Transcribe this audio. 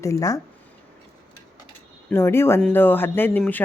ನೋಡಿ, ಒಂದು 15 ನಿಮಿಷ.